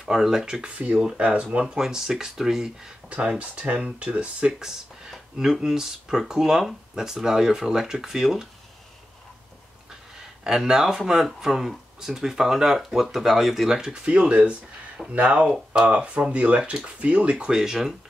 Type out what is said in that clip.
Our electric field as 1.63 times 10 to the 6 newtons per coulomb. That's the value of our electric field. And now since we found out what the value of the electric field is, now from the electric field equation,